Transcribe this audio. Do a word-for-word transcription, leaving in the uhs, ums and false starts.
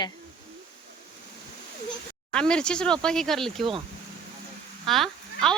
आ मिरचीच रोप ही करली की हो. हा. अहो.